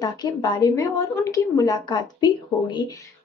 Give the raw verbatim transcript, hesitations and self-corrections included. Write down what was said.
के बारे में और उनकी मुलाकात भी होगी।